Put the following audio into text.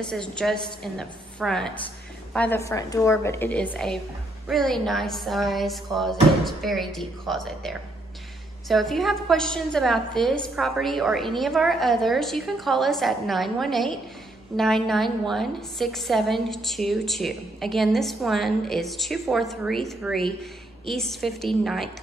This is just in the front, by the front door, but it is a really nice size closet, very deep closet there. So if you have questions about this property or any of our others, you can call us at 918-991-6722. Again, this one is 2433 East 59th.